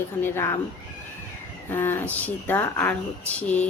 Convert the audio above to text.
এখানে রাম, সীতা আর হচ্ছে।